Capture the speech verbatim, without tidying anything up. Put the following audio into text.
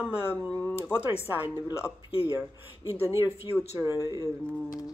Um, water sign will appear in the near future. Um,